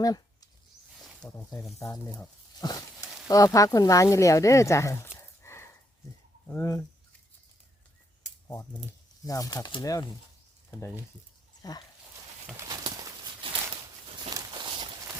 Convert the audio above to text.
นำ บ่ต้องใส่น้ำตาลเลยครับ เพราะว่าผักเพิ่นหวานอยู่แล้วเด้อจ้ะ เออ หอดมันนี่งามคักไปแล้วนี่ คันใดจังซี่ จ้ะ